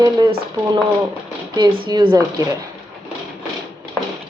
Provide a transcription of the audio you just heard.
Spoon case use ಹಾಕಿರೆ.